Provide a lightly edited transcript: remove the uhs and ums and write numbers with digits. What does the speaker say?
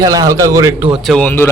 খেলা হালকা করে একটু হচ্ছে বন্ধুরা।